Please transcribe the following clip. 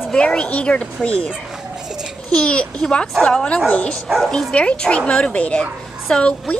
Very eager to please. He walks well on a leash, and he's very treat motivated. So we